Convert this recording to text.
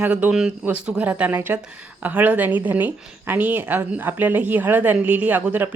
ह्या दोन वस्तू घरात आणायच्यात, हळद आणि धने. आणि आपल्याला ही हळद आणलेली अगोदर.